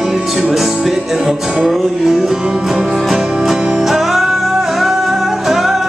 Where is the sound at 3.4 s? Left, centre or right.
Centre.